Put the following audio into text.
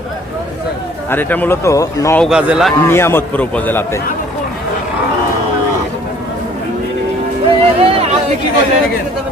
আর এটা মূলত নওগাঁ জেলা নিয়ামতপুর উপজেলাতে।